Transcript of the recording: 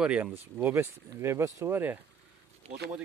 Var yalnız. Webasto var ya. Otomatik.